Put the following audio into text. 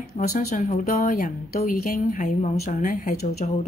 我相信好多人都已經喺網上呢係做咗好。